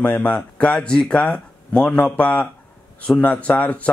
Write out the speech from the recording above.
समयमा काजीका मनपा 04।